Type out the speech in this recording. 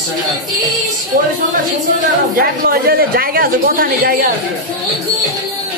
জায়গা আছে, কথা নেই, জায়গা আছে।